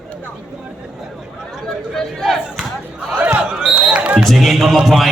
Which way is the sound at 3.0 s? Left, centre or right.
Right.